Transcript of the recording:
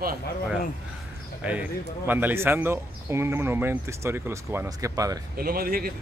Ahí, vandalizando un monumento histórico de los cubanos. Qué padre. Yo nomás dije que.